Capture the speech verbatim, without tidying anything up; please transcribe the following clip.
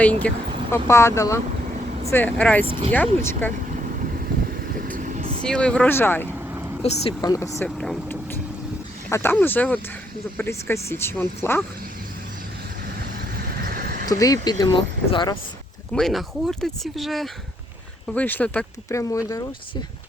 Маленьких попадало. Це райські яблучка. Тут цілий врожай. Посипано все прямо тут. А там уже от Запорізька Січ, вон флаг. Туди і підемо зараз. Так, ми на Хортиці вже вийшли так по прямой дорожці.